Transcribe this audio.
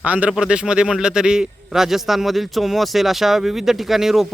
आंध्र प्रदेशमध्ये म्हटलं तरी राजस्थानमधील चोमो असेल, अशा विविध ठिकाणी रोपं.